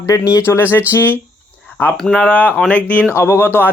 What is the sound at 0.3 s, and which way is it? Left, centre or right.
Speech, left.